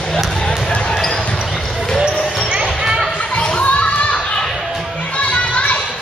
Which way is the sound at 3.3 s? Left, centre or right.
Left.